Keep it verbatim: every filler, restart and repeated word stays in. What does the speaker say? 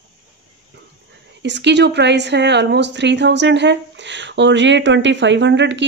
इसकी जो प्राइस है almost three thousand है और ये twenty five hundred की।